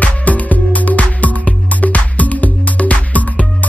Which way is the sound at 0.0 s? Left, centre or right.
Left.